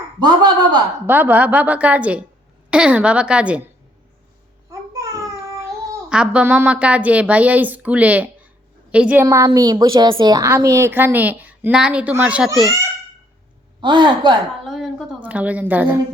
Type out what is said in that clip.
বাবা বাবা। বাবা বাবা কাজে, বাবা কাজে, আব্বা মামা কাজে, ভাইয়া স্কুলে, এই যে মামি বসে আছে, আমি এখানে, নানি তোমার সাথে। হ্যাঁ, কয়। কালো যান, দাঁড়া।